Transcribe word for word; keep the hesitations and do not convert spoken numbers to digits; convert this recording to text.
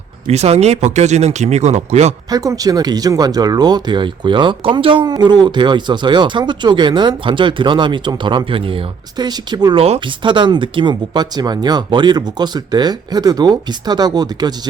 위상이 벗겨지는 기믹은 없고요. 팔꿈치는 이렇게 이중관절로 되어 있고요. 검정으로 되어 있어서요. 상부 쪽에는 관절 드러남이 좀 덜한 편이에요. 스테이시 키블러 비슷하다는 느낌은 못 받지만요. 머리를 묶었을 때 헤드도 비슷하다고 느껴지지.